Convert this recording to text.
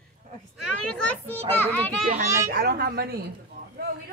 I wanna go see the other I don't have money.